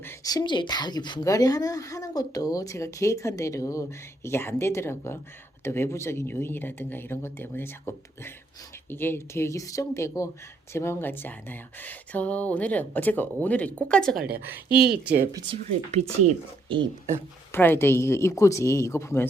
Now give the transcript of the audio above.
심지어 다육이 분갈이 하는 것도 제가 계획한 대로 이게 안 되더라고요. 어떤 외부적인 요인이라든가 이런 것 때문에 자꾸 이게 계획이 수정되고 제 마음 같지 않아요. 그래서 오늘은 어쨌건 오늘은 꼭 가져갈래요. 이 이제 비치 프라이드 이 잎꽂이 이거 보면서.